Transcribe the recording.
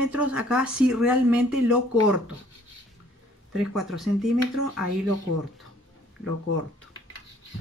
Acá sí realmente lo corto. 3-4 centímetros, ahí lo corto, lo corto.